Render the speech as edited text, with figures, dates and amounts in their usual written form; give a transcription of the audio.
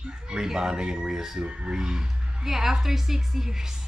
Rebonding and Yeah, after 6 years.